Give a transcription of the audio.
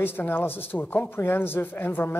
Waste analysis to a comprehensive environmental.